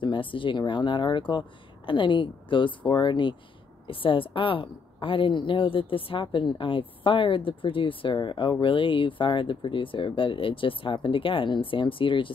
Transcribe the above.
The messaging around that article. And then he goes forward and he says, oh, I didn't know that this happened. I fired the producer. Oh, really? You fired the producer? But it just happened again. And Sam Seder just